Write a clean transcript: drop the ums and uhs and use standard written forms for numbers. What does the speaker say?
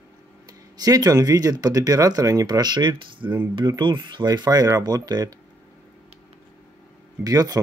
Сеть он видит, под оператора не прошит, Bluetooth, Wi-Fi работает. Бьется.